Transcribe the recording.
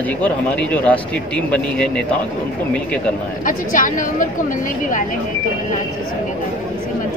जी को और हमारी जो राष्ट्रीय टीम बनी है नेताओं की, उनको मिल के करना है। अच्छा, 4 नवंबर को मिलने भी वाले हैं कमलनाथ जी सोनिया गांधी जी से।